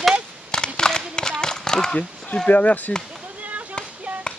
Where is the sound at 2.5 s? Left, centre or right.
Left.